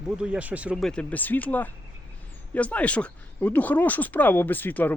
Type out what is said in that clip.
Буду я щось робити без світла. Я знаю, що одну хорошу справу без світла робити.